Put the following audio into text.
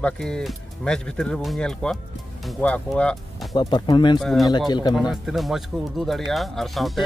ᱵᱟᱹᱠᱤ ᱢᱮᱪ ᱵᱷᱤᱛᱨᱤ ᱨᱮᱵᱚᱱ ᱧᱮᱞ ᱠᱚᱣᱟ, ᱩᱱᱠᱩᱣᱟᱜ ᱟᱠᱚᱣᱟᱜ ᱯᱟᱨᱯᱷᱚᱨᱢᱮᱱᱥ ᱵᱚᱱ ᱧᱮᱞᱟ ᱪᱮᱫ ᱞᱮᱠᱟ ᱢᱮᱱᱟᱜᱼᱟ, ᱛᱤᱱᱟᱹᱜ ᱢᱚᱡᱽ ᱠᱚ ᱩᱫᱩᱜ ᱫᱟᱲᱮᱭᱟᱜᱼᱟ᱾ ᱟᱨ ᱥᱟᱶᱛᱮ।